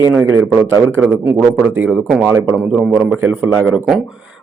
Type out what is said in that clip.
நோய்கள் ஏற்பட தவிர்க்கிறதுக்கும் குணப்படுத்துகிறதுக்கும் வாழைப்பழம் வந்து ரொம்ப ரொம்ப ஹெல்ப்ஃபுல்லாக இருக்கும்.